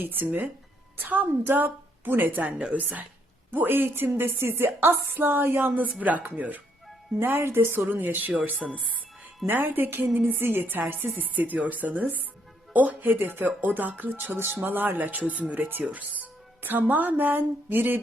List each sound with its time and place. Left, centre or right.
0.0 s speech: right
3.5 s a woman's voice: right
7.3 s a woman's voice: right
7.9 s speech: right
8.6 s speech: centre
9.5 s a woman's voice: right